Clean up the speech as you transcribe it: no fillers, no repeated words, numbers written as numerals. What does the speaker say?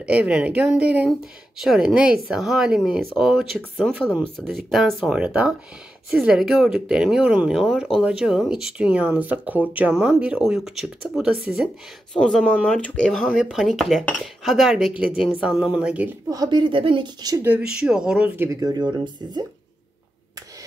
Evrene gönderin. Şöyle neyse halimiz o çıksın falımızda dedikten sonra da sizlere gördüklerimi yorumluyor olacağım. İç dünyanızda kocaman bir oyuk çıktı. Bu da sizin son zamanlarda çok evham ve panikle haber beklediğiniz anlamına gelir. Bu haberi de ben iki kişi dövüşüyor horoz gibi görüyorum sizi.